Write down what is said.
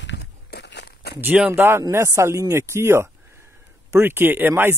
De andar nessa linha aqui, ó, porque é mais